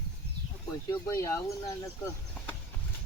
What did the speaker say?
પૈસો ભાઈ આવું ના નક.